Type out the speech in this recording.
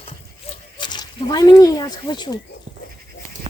Давай мені, я схвачу.